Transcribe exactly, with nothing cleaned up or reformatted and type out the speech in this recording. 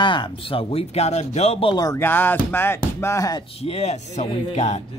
So we've got a doubler, guys. Match, match. Yes. So we've got.